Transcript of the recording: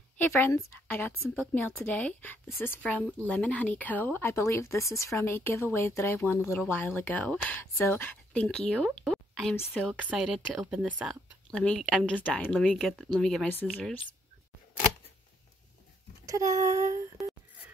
Hey friends, I got some book mail today. This is from Lemon Honey Co. I believe this is from a giveaway that I won a little while ago. So thank you. I am so excited to open this up. I'm just dying. Let me get my scissors. Ta-da!